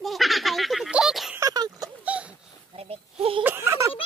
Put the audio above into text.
Kikay. Rebek.